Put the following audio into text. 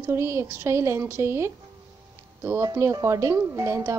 थोड़ी एक्स्ट्रा ही लेंथ चाहिए, तो अपने अकॉर्डिंग लेंथ आप।